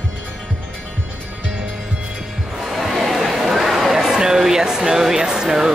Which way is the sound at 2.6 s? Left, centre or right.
Centre.